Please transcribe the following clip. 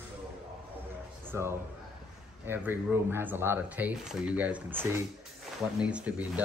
So every room has a lot of tape so you guys can see what needs to be done.